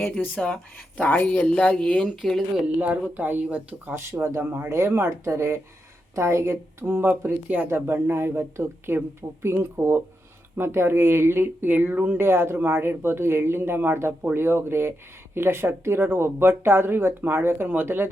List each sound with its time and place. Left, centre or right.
0.3 s speech: left
2.8 s speech: right
3.8 s speech: right
7.7 s speech: right
12.2 s speech: right